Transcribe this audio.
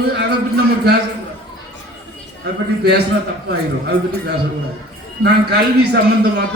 அதை பற்றி நம்ம பேசக்கூடாது. அதை பற்றி பேசினா தப்பாயிரும். அதை பற்றி பேசக்கூடாது. நான் கல்வி சம்பந்தமாக.